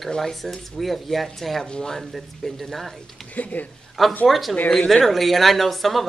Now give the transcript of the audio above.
License. We have yet to have one that's been denied. Unfortunately, literally, and I know some of